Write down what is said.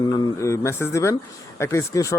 Message দিবেন, একটা screenshot.